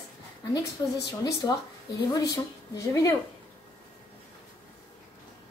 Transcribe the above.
Un exposé sur l'histoire et l'évolution des jeux vidéo.